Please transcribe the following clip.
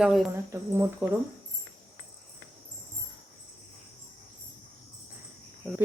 অনেকটা গুমোট গরম।